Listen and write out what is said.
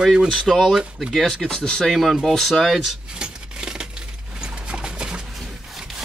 Way you install it, the gasket's the same on both sides.